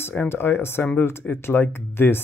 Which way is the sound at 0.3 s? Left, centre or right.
Left.